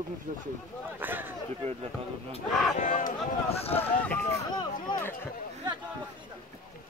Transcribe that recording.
Теперь для.